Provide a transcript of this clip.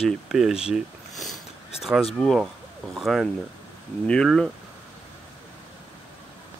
PSG. Strasbourg, Rennes, nul.